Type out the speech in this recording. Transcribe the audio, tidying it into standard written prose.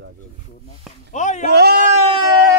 Oh.